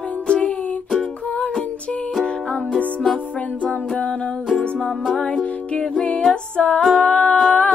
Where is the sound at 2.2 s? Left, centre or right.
Left.